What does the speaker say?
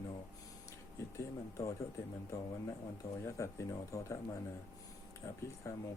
Iddhimanto jutimanto vaṇṇavanto yasassino, modamānā abhikkāmuṃ